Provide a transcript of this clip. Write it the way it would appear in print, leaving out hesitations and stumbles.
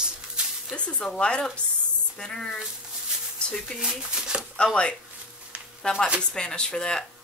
This is a light up spinner tupi. Oh wait, that might be Spanish for that.